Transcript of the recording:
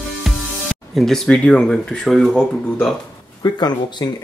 In this video I'm going to show you how to do the quick unboxing.